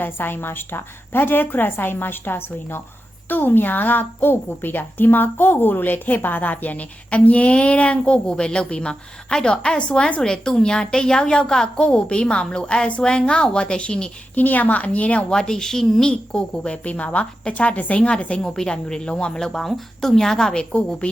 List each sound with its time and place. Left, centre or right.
0.0 s a woman's voice: left; by 21.1 s centre